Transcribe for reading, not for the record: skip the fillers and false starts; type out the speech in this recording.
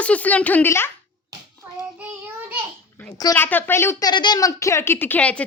उचलून ठेवून दिला. चल आता पहिले उत्तर दे, मग खेळ किती खेळायचे.